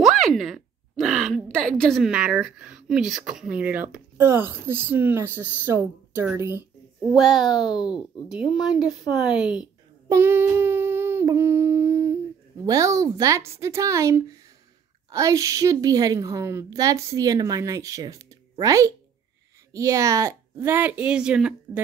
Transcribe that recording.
One! That doesn't matter. Let me just clean it up. Ugh, this mess is so dirty. Well, do you mind if I... Bong, bong. Well, that's the time. I should be heading home. That's the end of my night shift, right? Yeah, that is your...